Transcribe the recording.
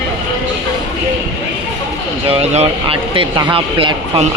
जवळजवळ 8 ते 10 प्लॅटफॉर्म.